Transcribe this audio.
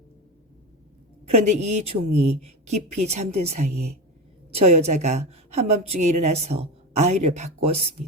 그런데 이 종이 깊이 잠든 사이에 저 여자가 한밤중에 일어나서 아이를 바꾸었습니다.